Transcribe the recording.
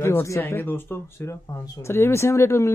WhatsApp पे। आएंगे दोस्तों सिर्फ 500 सर ये भी सेम रेट में।